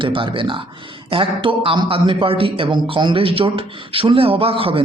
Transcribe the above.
পারবে না। এক তো আম আদমি পার্টি এবং কংগ্রেস জোট, শুনলে অবাক হবেন।